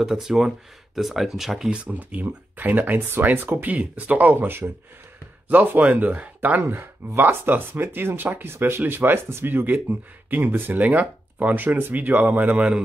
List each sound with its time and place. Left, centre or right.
0.0 s speech: centre
1.7 s speech: right
2.0 s speech: right
6.6 s speech: right
10.5 s speech: right
10.8 s speech: right